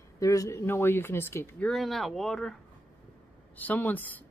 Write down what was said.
There's no way you can escape. You're in that water. Someone's